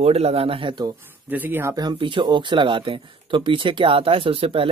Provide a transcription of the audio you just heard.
Board लगाना है तो जैसे कि यहाँ पे हम पीछे ऑक्स लगाते हैं तो पीछे क्या आता है, सबसे पहले।